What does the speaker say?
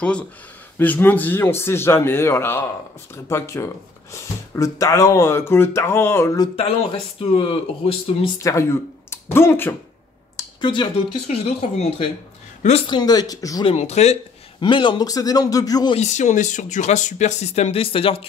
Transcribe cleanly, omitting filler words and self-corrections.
Chose. Mais je me dis, on sait jamais, voilà, faudrait pas que le talent reste mystérieux. Donc, que dire d'autre? Qu'est-ce que j'ai d'autre à vous montrer? Le Stream Deck, je vous l'ai montré. Mes lampes, donc c'est des lampes de bureau. Ici, on est sur du Rasuper System D, c'est-à-dire